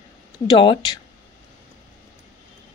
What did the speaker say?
dot.